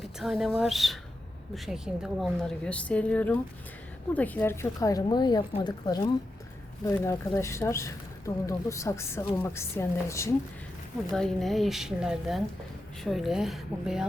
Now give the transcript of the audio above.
Bir tane var. Bu şekilde olanları gösteriyorum. Buradakiler kök ayrımı yapmadıklarım. Böyle arkadaşlar, dolu dolu saksı almak isteyenler için. Burada yine yeşillerden şöyle bu beyaz.